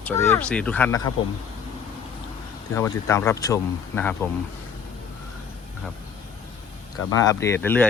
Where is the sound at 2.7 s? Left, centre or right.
Centre.